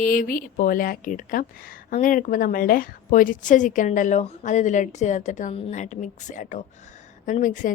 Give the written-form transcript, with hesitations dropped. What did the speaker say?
Gravy പോലെ ആക്കിയെടുക്കാം. അങ്ങനെ എടുക്കുമ്പോൾ നമ്മളുടെ പൊരിച്ച ചിക്കൻ ഉണ്ടല്ലോ, അത് ഇതിലോട്ട് ചേർത്തിട്ട് നന്നായിട്ട് മിക്സ് ചെയ്യാം കേട്ടോ. എന്നിട്ട് മിക്സ്.